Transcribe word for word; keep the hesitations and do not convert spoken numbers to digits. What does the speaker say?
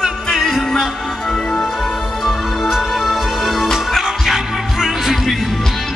Day and night. And I've got my friends with me.